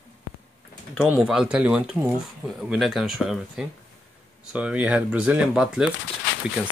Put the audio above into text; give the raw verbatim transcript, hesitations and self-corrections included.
Don't move, I'll tell you when to move. We're not gonna show everything. So you had Brazilian butt lift. We can.